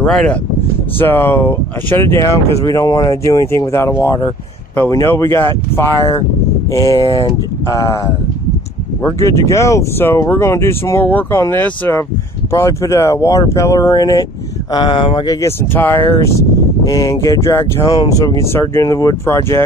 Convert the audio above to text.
Right up. So I shut it down because we don't want to do anything without a water, but we know we got fire and we're good to go. So we're going to do some more work on this. Probably put a water peller in it. I gotta get some tires and get it dragged home so we can start doing the wood project.